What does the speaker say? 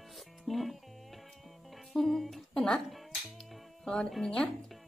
Enak. Kalau mie-nya.